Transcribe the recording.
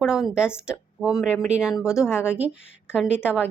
ಕೂಡ ಒಂದು best home ರೆಮಿಡಿನ ಅನ್ಬೋದು. ಹಾಗಾಗಿ ಖಂಡಿತವಾಗಿ.